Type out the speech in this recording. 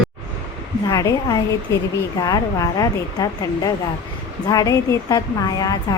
झाडे आहेत हिरवीगार, वारा देतात थंडगार. झाडे देतात माया.